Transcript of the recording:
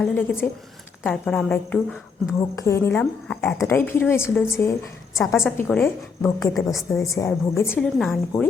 লেগেছে। তারপর আমরা একটু ভোগ খেয়ে নিলাম। আর এতটাই ভিড় হয়েছিল যে চাপাচাপি করে ভোগ খেতে বসতে হয়েছে। আর ভোগে ছিল নানপুরি।